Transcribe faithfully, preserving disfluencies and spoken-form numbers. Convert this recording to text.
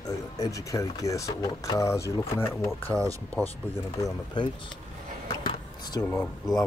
an educated guess at what cars you're looking at and what cars are possibly gonna be on the pegs. Still love, love.